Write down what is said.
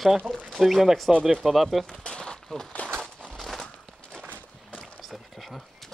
Tei zindak sta dripta dātwei. Stwi kašā.